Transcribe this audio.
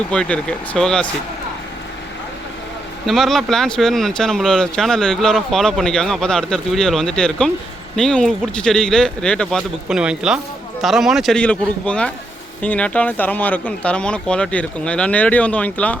போயிட்டு இருக்குது சிவகாசி. இந்த மாதிரிலாம் பிளான்ஸ் வேணும்னு நினச்சா நம்மளோட சேனலை ரெகுலராக ஃபாலோ பண்ணிக்காங்க. அப்போ தான் அடுத்தடுத்த வீடியோவில் வந்துகிட்டே இருக்கும். நீங்கள் உங்களுக்கு பிடிச்ச செடிகளே ரேட்டை பார்த்து புக் பண்ணி வாங்கிக்கலாம். தரமான செடிகளை கொடுப்போங்க. நீங்கள் நட்டாலும் தரமாக இருக்கும், தரமான குவாலிட்டி இருக்குங்க. இல்லை நேரடியாக வந்து வாங்கிக்கலாம்.